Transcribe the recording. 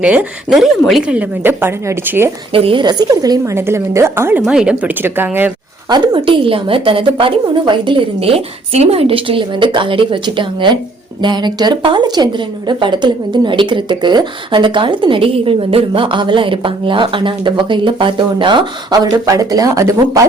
நிறைய மொழிகள்ல வந்து படம் நடிச்சு நிறைய ரசிகர்களின் மனதுல வந்து ஆழமா இடம் பிடிச்சிருக்காங்க. அது மட்டும் இல்லாம தனது 13 வயதுல இருந்தே சினிமா இண்டஸ்ட்ரியில வந்து காலடி வச்சுட்டாங்க. டைரக்டர் பாலச்சந்திரனோட படத்துல வந்து நடிக்கிறதுக்கு அந்த காலத்து நடிகைகள் வந்து ரொம்ப ஆவலா இருப்பாங்களா. ஆனா அந்த வகையில பார்த்தோம்னா அவரோட படத்துல அதுவும்